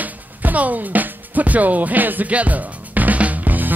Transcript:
Come on, put your hands together.